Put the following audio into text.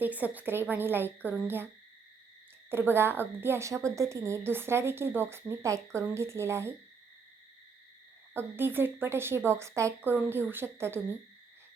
एक सबस्क्राईब आणि लाईक करून घ्या. तर बघा, अगदी अशा पद्धतीने दुसरा देखील बॉक्स मी पॅक करून घेतलेला आहे. अगदी झटपट असे बॉक्स पॅक करून घेऊ शकता तुम्ही.